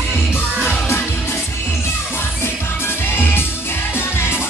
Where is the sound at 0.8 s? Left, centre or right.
Left.